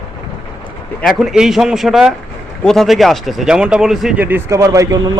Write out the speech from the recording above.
এখন এই সমস্যাটা কোথা থেকে আসতেছে? যেমনটা বলেছি যে ডিসকভার বাইকে অন্যান্য।